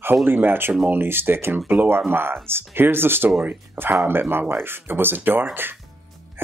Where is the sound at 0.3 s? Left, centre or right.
Right.